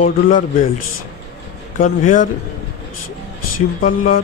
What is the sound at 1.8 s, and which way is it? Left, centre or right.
Speech, left.